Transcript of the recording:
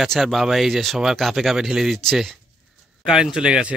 আচ্ছা, আর বাবা এই যে সবার কাপে কাপে ঢেলে দিচ্ছে। কারেন্ট চলে গেছে।